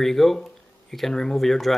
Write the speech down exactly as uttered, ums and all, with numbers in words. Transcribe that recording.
Here you go. You can remove your drive.